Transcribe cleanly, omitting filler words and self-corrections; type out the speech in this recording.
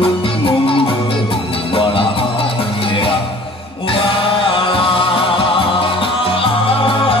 もん笑えら。